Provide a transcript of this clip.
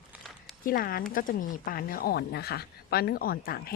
ที่ร้านก็จะมีปลาเนื้ออ่อนนะคะ ปลาเนื้ออ่อนต่างแห้ง